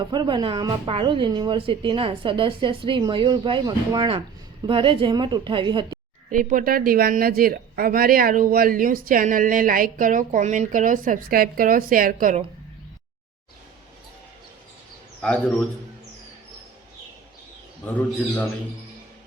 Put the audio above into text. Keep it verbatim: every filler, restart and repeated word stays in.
સફળ બનાવવામાં પારુલ યુનિવર્સિટીના સદસ્ય શ્રી મયુરભાઈ મકવાણા ભારે જહેમત ઉઠાવી હતી. રિપોર્ટર દિવાન નજીર. અમારી આરુ વર્લ્ડ ન્યૂઝ ચેનલને લાઇક કરો, કોમેન્ટ કરો, સબસ્ક્રાઇબ કરો, શેર કરો. આજ રોજ ભરૂચ જિલ્લાની